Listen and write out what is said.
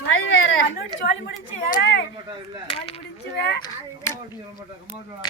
அது வேற. சோழி முடிஞ்சு, ஏழை சோழி முடிஞ்சு.